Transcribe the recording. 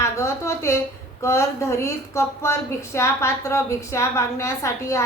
मागत होते. कर धरीत कप्पर भिक्षापात्र भिक्षा मागण्यासाठी.